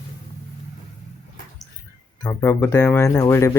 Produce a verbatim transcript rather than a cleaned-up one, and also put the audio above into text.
તો આપણે બધા એમાં એને ઓયડે.